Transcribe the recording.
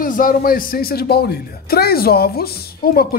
Utilizar uma essência de baunilha, 3 ovos, uma colher